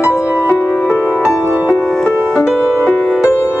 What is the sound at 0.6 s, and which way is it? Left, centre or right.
Music, left.